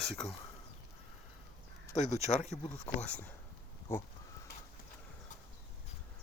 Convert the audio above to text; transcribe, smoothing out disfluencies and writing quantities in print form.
Та й до чарки будуть класні. О.